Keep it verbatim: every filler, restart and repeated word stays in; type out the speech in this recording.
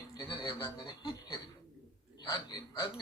Senin evlenmene hiç sevinmedim. Sen yetmez.